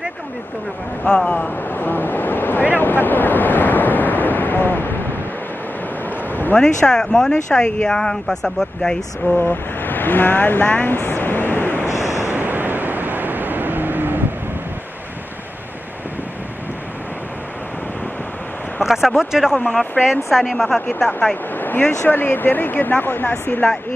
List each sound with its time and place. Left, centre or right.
1.0 s speech: centre
1.7 s vehicle: left
6.0 s a sound: left
6.6 s speech: centre
9.4 s speech: left
10.8 s a sound: left
11.9 s a sound: left
12.3 s vehicle: right
18.8 s speech: centre
20.2 s a woman's voice: centre
21.5 s a sound: left
22.0 s speech: left